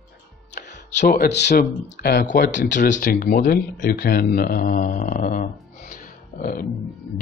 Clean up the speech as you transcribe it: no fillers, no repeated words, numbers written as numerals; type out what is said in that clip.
So it's a quite interesting model. You can